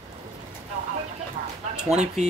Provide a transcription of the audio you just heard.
20p.